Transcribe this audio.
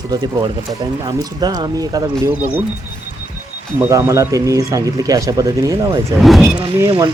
सुद्धा ते प्रोव्हाइड करतात. आणि आम्हीसुद्धा एखादा व्हिडिओ बघून मग आम्हाला त्यांनी सांगितलं की अशा पद्धतीने हे लावायचं आहे, मग आम्ही हे वन.